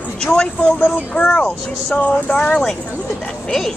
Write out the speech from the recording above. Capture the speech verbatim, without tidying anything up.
joyful little girl. She's so darling. Look at that face.